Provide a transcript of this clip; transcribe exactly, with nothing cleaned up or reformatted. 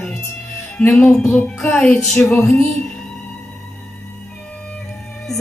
Немов блукаючи в огні.